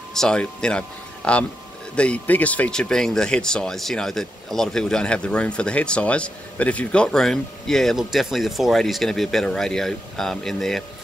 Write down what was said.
So, you know, the biggest feature being the head size, you know, that a lot of people don't have the room for the head size. But if you've got room, yeah, look, definitely the 480 is going to be a better radio in there.